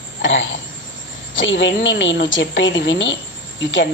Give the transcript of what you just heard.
రాయాలి. సో ఇవన్నీ నేను చెప్పేది విని you can.